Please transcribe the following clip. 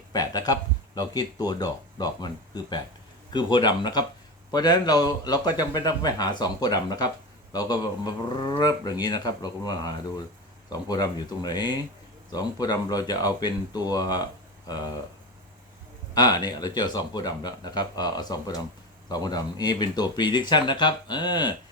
8นะครับ เราคิดตัวดอกดอกมันคือ 8 คือโพธิ์ดำนะครับ เพราะฉะนั้นเราก็จำเป็นต้องไปหา2โพธิ์ดำนะครับ เราก็มาเริ่มอย่างนี้นะครับ เราก็มาหาดู2โพธิ์ดำอยู่ตรงไหน2โพธิ์ดำเราจะเอาเป็นตัว เนี่ยเราเจอสองโพธิ์ดำแล้วนะครับเอาสองโพธิ์ดำสองโพธิ์ดำนี่เป็นตัว prediction นะครับเออ